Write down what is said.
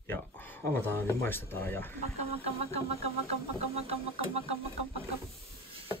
Ja avataan ja maistetaan ja.